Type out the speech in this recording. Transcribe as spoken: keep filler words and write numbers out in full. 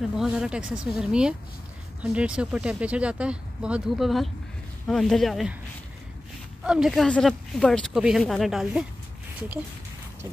बहुत ज़्यादा टेक्सास में गर्मी है, हंड्रेड से ऊपर टेम्परेचर जाता है, बहुत धूप है बाहर। हम अंदर जा रहे हैं, हमने कहा ज़रा बर्ड्स को भी हम दाना डाल दें, ठीक है।